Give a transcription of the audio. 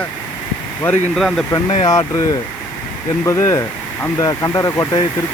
வருகின்ற அந்த பெண்ணை ஆற்று என்பது அந்த கண்டரக்கோட்டை,